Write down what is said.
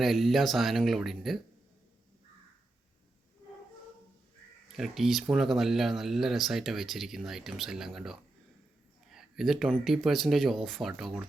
എല്ലാ സാധനങ്ങളും ഇവിടെ ഉണ്ട്. ടീസ്പൂണൊക്കെ നല്ല നല്ല രസമായിട്ടാണ് വെച്ചിരിക്കുന്ന ഐറ്റംസ് എല്ലാം കണ്ടോ. ഇത് 20% ഓഫ് ആട്ടോ.